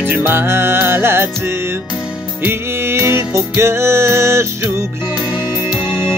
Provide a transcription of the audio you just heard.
Du mal à dire, il faut que j'oublie.